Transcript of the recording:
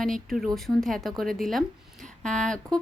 একটু রসুন থেতো করে দিলাম। খুব।